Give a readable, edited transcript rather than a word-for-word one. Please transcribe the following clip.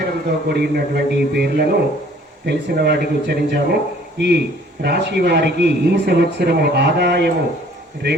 తో కూడి ఉన్నటువంటి ఈ పేర్లను తెలిసిన వాటికి ఉచ్చరించాము. ఈ రాశి వారికి ఈ సంవత్సరము ఆదాయము.